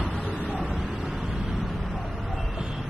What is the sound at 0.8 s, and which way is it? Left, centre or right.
Vehicle, centre.